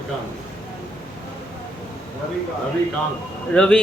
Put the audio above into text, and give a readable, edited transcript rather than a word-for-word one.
Ravikant. Ravi.